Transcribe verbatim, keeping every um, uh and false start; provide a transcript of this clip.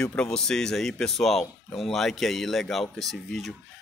Para vocês aí, pessoal, dá um like aí, legal, que esse vídeo.